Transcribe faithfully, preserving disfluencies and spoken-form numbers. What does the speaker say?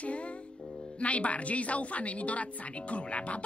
Najbardziej zaufanymi doradcami króla Baba.